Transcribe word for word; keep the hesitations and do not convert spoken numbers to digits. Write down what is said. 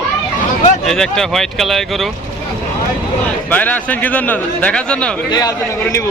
এই যে একটা হোয়াইট কালারের গরু। বাইরে আসছেন কি জন্য? দেখার জন্য?